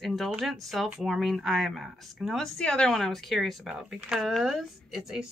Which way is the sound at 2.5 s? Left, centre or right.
Centre.